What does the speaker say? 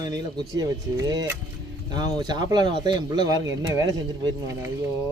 நீள குச்சியை வச்சு நான் சாப்பிடலான்னு பார்த்தா என் பிள்ளை பாருங்க என்ன வேலை செஞ்சுட்டு போயிருக்கான். ஐயோ.